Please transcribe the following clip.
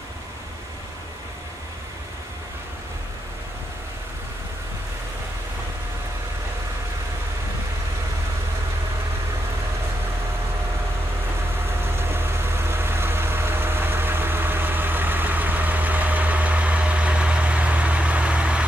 (no speech)